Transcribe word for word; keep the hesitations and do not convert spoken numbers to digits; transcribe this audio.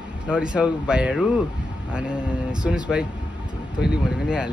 नरिसाउ भाइहरू। अनि सुन्नुहोस् भाइ, तैँले भनेको नि हाल्ने।